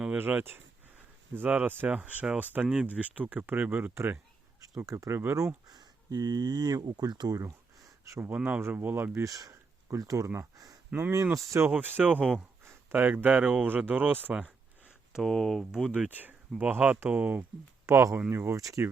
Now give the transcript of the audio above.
Лежать. І зараз я ще останні дві штуки приберу, три штуки приберу і її укультурю, щоб вона вже була більш культурна. Ну, мінус цього всього, так як дерево вже доросле, то будуть багато пагонів вовчків.